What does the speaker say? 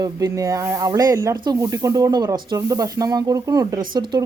പിന്നെ അവളെ എല്ലായിടത്തും കൂട്ടിക്കൊണ്ട് പോകണു, റെസ്റ്റോറൻറ്റ് ഭക്ഷണം വാങ്ങി കൊടുക്കണു, ഡ്രസ്സ് എടുത്ത്.